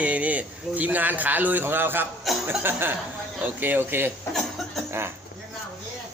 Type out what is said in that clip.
นี่ทีมงานขาลุยของเราครับ โอเค โอเค อ่ะ